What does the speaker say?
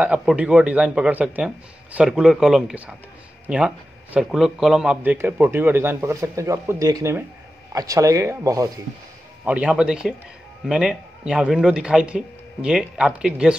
आप पोर्टिको का डिज़ाइन पकड़ सकते हैं सर्कुलर कॉलम के साथ। यहाँ सर्कुलर कॉलम आप देखकर पोर्टिको का डिज़ाइन पकड़ सकते हैं जो आपको देखने में अच्छा लगेगा बहुत ही। और यहाँ पर देखिए मैंने यहाँ विंडो दिखाई थी, ये आपके गेस्ट।